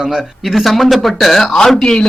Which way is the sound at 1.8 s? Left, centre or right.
Left.